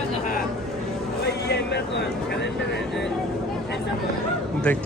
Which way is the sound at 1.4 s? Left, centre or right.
Left.